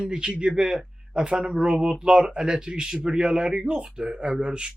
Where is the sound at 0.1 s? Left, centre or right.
Right.